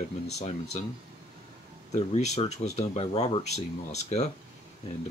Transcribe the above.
Edmund Simonson. The research was done by Robert C. Mosca, and the